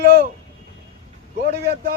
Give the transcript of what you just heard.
కోడి వ్యర్థాలు.